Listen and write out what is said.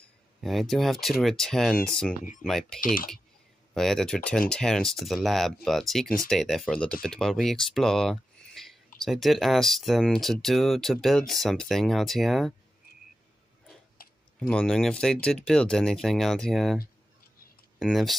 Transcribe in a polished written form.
Yeah, I do have to return my pig. I had to return Terrence to the lab, but he can stay there for a little bit while we explore. So I did ask them to build something out here. I'm wondering if they did build anything out here. And if